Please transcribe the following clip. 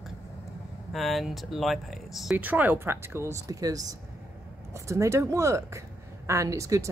And lipase. We trial practicals because often they don't work, and it's good to